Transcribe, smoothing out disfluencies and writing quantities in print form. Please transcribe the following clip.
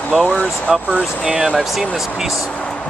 Lowers, uppers, and I've seen this piece.